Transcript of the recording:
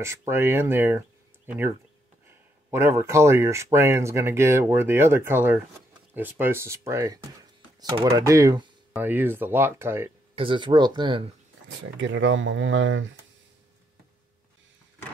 Spray in there, and your whatever color you're spraying is going to get where the other color is supposed to spray. So what I do, I use the Loctite because it's real thin. So I get it on my line.